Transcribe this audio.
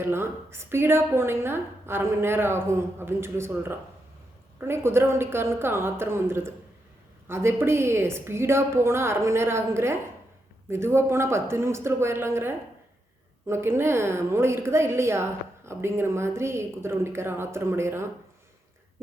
ஸ்பீடாக போனீங்கன்னா அரை மணி நேரம் ஆகும் அப்படின்னு சொல்லி சொல்கிறான். உடனே குதிரை வண்டிக்காரனுக்கு ஆத்திரம் வந்துடுது. அது எப்படி ஸ்பீடாக போனால் அரை மணி நேரம் ஆகுங்கிற, மெதுவாக போனால் 10 நிமிஷத்தில் போயிடலாங்கிற, உனக்கு என்ன மூளை இருக்குதா இல்லையா அப்படிங்கிற மாதிரி குதிரை வண்டிக்காரன் ஆத்திரம் அடைகிறான்.